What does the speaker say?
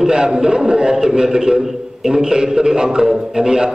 To have no moral significance in the case of the uncle and the